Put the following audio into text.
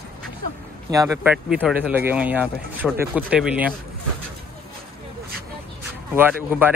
यहाँ पे पेट भी थोड़े से लगे हुए हैं, यहाँ पे छोटे कुत्ते बिल्लियाँ। गुब्बारे।